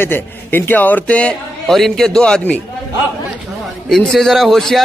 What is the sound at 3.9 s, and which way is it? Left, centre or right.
Speech, centre.